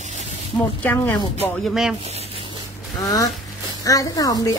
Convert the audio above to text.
100.000 một bộ giùm em. Đó. Ai thích hồng thì.